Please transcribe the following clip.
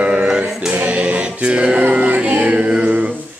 Birthday to you.